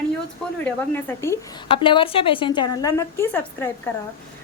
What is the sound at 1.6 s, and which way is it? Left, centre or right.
A woman's voice, left.